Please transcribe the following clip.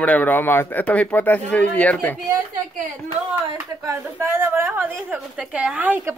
Hombre, broma. Estas hipotas sí se divierten. Fíjense que no, cuando está enamorado dice usted que, ay, que